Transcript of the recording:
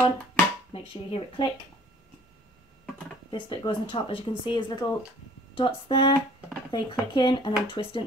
On. Make sure you hear it click. This bit goes on top, as you can see, there's little dots there. They click in and then twist into